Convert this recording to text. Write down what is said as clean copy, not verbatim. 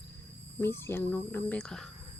มีเสียงนกนำเด้อค่ะ